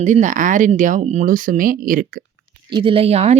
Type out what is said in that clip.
இந்த ஏர் இந்தியா முழுசுமே இருக்குது. இதில் யார்